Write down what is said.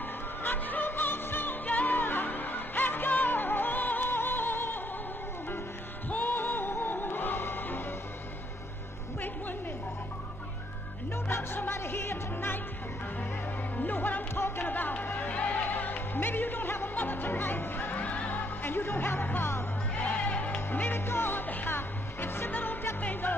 A true born soldier has gone home. Wait 1 minute. And no doubt somebody here tonight know what I'm talking about. Maybe you don't have a mother tonight, and you don't have a father. Maybe God has sent that old death angel.